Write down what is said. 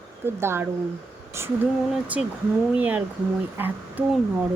তো দারুণ, শুধু মনে হচ্ছে ঘুমোই আর ঘুমোই, এত নরম।